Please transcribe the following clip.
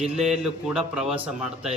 ಜಿಲ್ಲೆಯಲ್ಲೂ ಕೂಡ ಪ್ರವಾಸ ಮಾಡ್ತಾ.